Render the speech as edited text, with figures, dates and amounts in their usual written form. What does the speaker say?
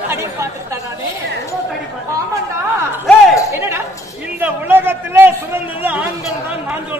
அடி பாத்துட்டானே. ஆமாண்டா. என்னடா இந்த உலகத்திலே சிறந்தது ஆண்கள் தான் நான் சொல்றேன்.